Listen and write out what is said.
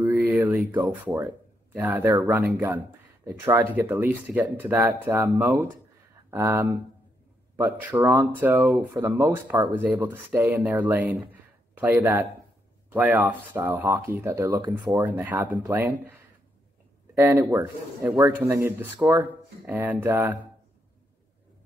Really go for it. They're a run and gun. They tried to get the Leafs to get into that mode. But Toronto, for the most part, was able to stay in their lane, play that playoff style hockey that they're looking for, and they have been playing. And it worked. It worked when they needed to score, and